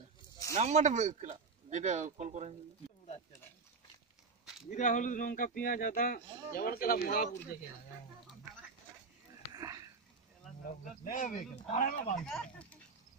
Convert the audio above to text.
নাম্বারটা যেটা কল করা। জিরা, হলুদ, লঙ্কা, পেঁয়াজ, আদা। যেমন কেলা মোড়া পড়ছে।